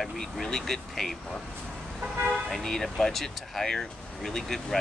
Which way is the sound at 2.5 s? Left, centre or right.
Centre.